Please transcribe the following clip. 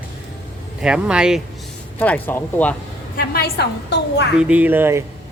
แถมไมค์เท่าไหร่ 2 ตัว แถมไม้สองตัว ดีๆเลย